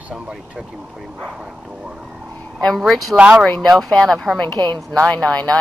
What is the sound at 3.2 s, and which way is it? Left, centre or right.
Speech, centre.